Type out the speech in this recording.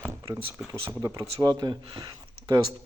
В принципі, то все буде працювати. Тест.